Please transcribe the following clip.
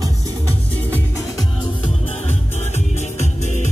(no speech)